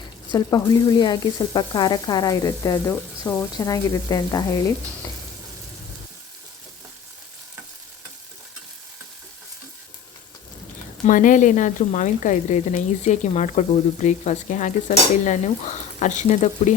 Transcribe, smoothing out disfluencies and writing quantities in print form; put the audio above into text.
ಸ್ವಲ್ಪ ಹುಳಿ ಹುಳಿಯಾಗಿ ಸ್ವಲ್ಪ ಖಾರ ಖಾರ ಇರುತ್ತೆ ಅದು, ಸೊ ಚೆನ್ನಾಗಿರುತ್ತೆ ಅಂತ ಹೇಳಿ. ಮನೆಯಲ್ಲಿ ಏನಾದರೂ ಮಾವಿನಕಾಯಿ ಇದ್ದರೆ ಇದನ್ನು ಈಸಿಯಾಗಿ ಮಾಡ್ಕೊಳ್ಬೋದು ಬ್ರೇಕ್ಫಾಸ್ಟ್ಗೆ. ಹಾಗೆ ಸ್ವಲ್ಪ ಇಲ್ಲಿ ನಾನು ಅರಿಶಿಣದ ಪುಡಿ.